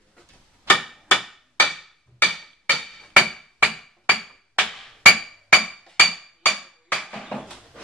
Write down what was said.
(no speech)